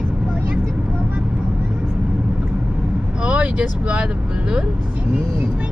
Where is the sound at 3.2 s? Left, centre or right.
Right.